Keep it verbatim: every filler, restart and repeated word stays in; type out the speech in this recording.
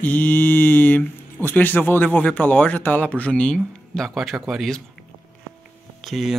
E os peixes eu vou devolver pra loja, tá? Lá pro Juninho, da Aquática Aquarismo. Que